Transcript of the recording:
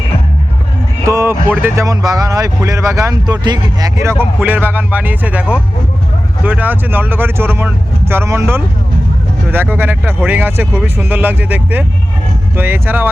তো পরীদের যেমন বাগান হয় ফুলের বাগান, তো ঠিক একই রকম ফুলের বাগান বানিয়েছে দেখো। তো এটা হচ্ছে নলডোকারি চরমণ্ডল। তো দেখো এখানে একটা হোর্ডিং আছে, খুবই সুন্দর লাগছে দেখতে। তো এছাড়াও।